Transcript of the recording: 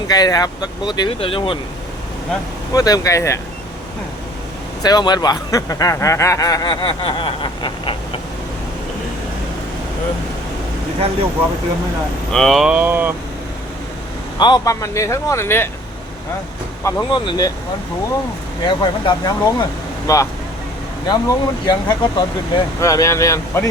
ไกลแท้ครับปกติคือเติมจังหุ่น นะ ว่าเติมไกลแท้ ใช่ว่าเมิดบ่ ที่ท่านเลี้ยวขวาไปเติมไม่ได้ อ๋อ เอาปั๊มมันเนี่ยทั้งโน้นอันนี้ ฮะ ปั๊มทั้งโน้นอันนี้ มันสูงแอร์ไฟมันดับย้ำลงอ่ะ บ่ ย้ำลงมันเอียงแค่ก็ตอนขึ้นเลย เออแม่นแม่น บัดนี้